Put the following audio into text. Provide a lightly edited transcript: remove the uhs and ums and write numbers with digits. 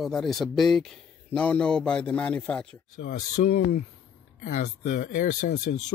So that is a big no-no by the manufacturer. So as soon as the AirSense